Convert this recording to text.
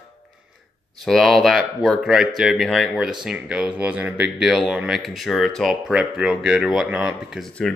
So all that work right there behind where the sink goes wasn't a big deal on making sure it's all prepped real good or whatnot, because it's going to